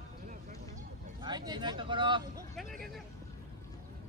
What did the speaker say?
相手いないところ。